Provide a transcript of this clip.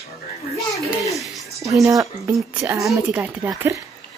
وهنا بنت عمتي قاعدة تذاكر.